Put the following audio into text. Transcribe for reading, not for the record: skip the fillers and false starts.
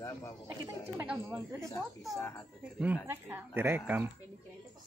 Kita cuma rekam doang, kita foto. Kisah atau cerita. Rekam. Direkam.